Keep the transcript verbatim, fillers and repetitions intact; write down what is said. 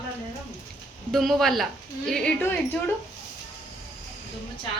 దుమ్ము వల్ల. ఇ- ఇటు ఇటు చూడు. దుమ్ము.